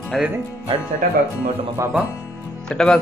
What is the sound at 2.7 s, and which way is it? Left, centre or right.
Speech, centre.